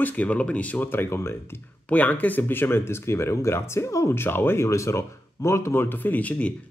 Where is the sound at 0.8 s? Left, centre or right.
Left.